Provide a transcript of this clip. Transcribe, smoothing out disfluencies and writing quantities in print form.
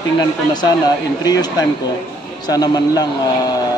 Tingnan ko na sana in 3 years time ko, sana man lang.